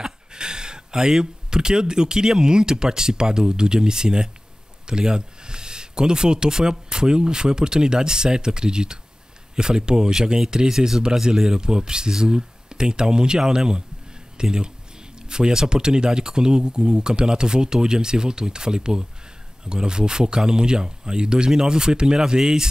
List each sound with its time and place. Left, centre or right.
0.0 s speech: right